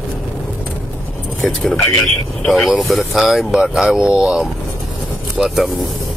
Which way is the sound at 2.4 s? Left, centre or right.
Centre.